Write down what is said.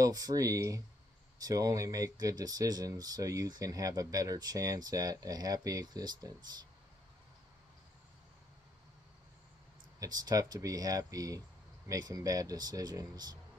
Free to only make good decisions so you can have a better chance at a happy existence. It's tough to be happy making bad decisions.